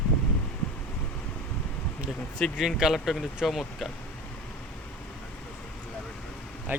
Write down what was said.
দেখুন sea green কালারটা কিন্তু চমৎকার।